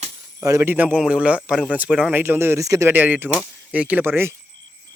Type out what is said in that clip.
அது வெட்டிட்டு தான் போக முடியும் உள்ள. பாருங்க ஃப்ரெண்ட்ஸ், போய்ட்டோம். நைட்டில் வந்து ரிஸ்க் எடுத்து வேட்டையாடிட்டு இருக்கோம். ஏய், கீழே பாரு.